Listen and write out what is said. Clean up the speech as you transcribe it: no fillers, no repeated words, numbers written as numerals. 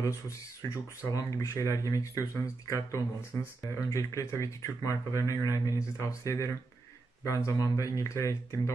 Sosis, sucuk, salam gibi şeyler yemek istiyorsanız dikkatli olmalısınız. Öncelikle tabii ki Türk markalarına yönelmenizi tavsiye ederim. Ben zamanında İngiltere'ye gittiğimde